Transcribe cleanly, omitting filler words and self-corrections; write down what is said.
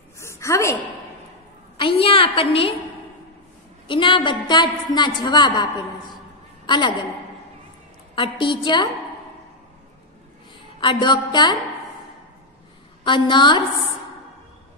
હવે અહીંયા આપણને એના બધા જના જવાબ આપેલા છે અલગ અલગ. A teacher, a doctor, a nurse.